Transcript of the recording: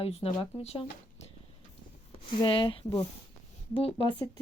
Yüzüne bakmayacağım. Ve bu. Bu bahsettiğim